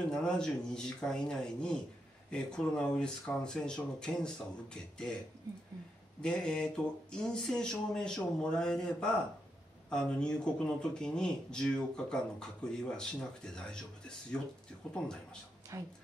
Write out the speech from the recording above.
72時間以内にコロナウイルス感染症の検査を受けて、で、陰性証明書をもらえれば、入国の時に14日間の隔離はしなくて大丈夫ですよっていうことになりました。はい。